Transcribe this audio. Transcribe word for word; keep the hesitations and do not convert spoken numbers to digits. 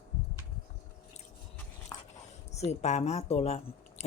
ซื้อปลามาตัวละ